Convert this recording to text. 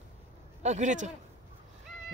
あ、グレちゃん。